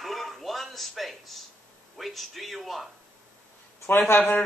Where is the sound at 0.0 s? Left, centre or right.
Centre.